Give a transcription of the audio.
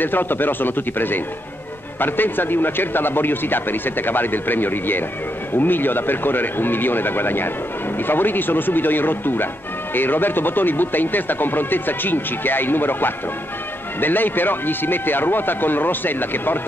Del trotto però sono tutti presenti. Partenza di una certa laboriosità per i sette cavalli del premio Riviera. Un miglio da percorrere, un milione da guadagnare. I favoriti sono subito in rottura e Roberto Bottoni butta in testa con prontezza Cinci, che ha il numero 4. Dell'Ei però gli si mette a ruota con Rossella che porta